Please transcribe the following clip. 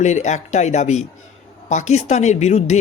একটাই দাবি, পাকিস্তানের বিরুদ্ধে।